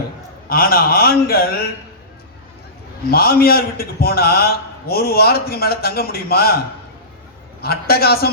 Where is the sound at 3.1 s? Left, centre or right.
Left.